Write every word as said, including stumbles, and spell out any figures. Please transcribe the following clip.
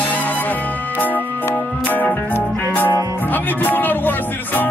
How many people know the words to this song?